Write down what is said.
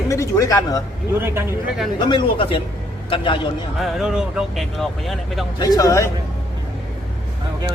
ไม่ได้อยู่ด้วยกันเหรอ อยู่ด้วยกันอยู่ด้วยกัน แล้วไม่รู้ว่าเกษียณกันยายนเนี่ย เออรู้รู้เขาแกกหลอกไปอย่างนั้นแหละไม่ต้อง เฉย โอเค.